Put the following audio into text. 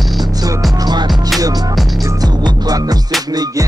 Took the chronic kill me. It's 2 o'clock, I'm sipping the.